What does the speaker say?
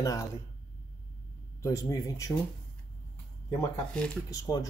Biennale 2021. Tem uma capinha aqui que esconde.